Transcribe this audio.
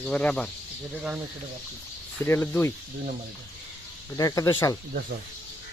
এবার রাবার। যেটা টানবে সেটা পাচ্ছি। সিরিয়ালের 2। 2 নম্বর এটা। এটা একটা দেশাল। দেশাল।